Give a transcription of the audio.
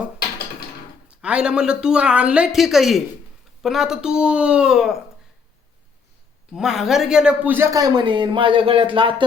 आईला म्हणलं तू आणलंय ठीक आहे, पण आता तू माघारी गेल्या पूजा काय म्हणेन माझ्या गळ्यातला आता.